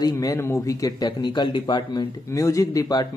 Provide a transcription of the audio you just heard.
Main movie के technical department, music department.